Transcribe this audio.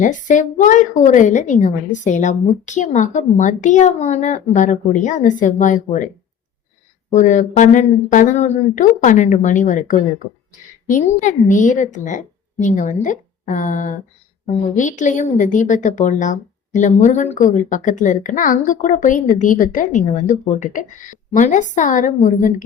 செவ்வாய் ஹோரையில நீங்க வந்து செய்யலாம். முக்கியமாக மதியமான வரக்கூடிய அந்த செவ்வாய் ஹோரை ஒரு 11 to 12 மணி வரைக்கும் இருக்கும். இந்த நேரத்துல நீங்க வந்து உங்க வீட்லயும் இந்த தீபத்தை போடலாம். இல்ல முருகன் கோவில் பக்கத்துல இருக்குன்னா அங்க கூட போய் இந்த தீபத்தை நீங்க வந்து போட்டுட்டு மனசார முருகன்.